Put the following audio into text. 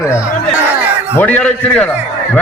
మోడీ గారు ఇచ్చారు కదా.